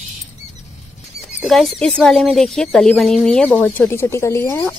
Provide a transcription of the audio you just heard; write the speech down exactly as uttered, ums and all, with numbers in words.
तो गाइस इस वाले में देखिए कली बनी हुई है, बहुत छोटी छोटी कली है।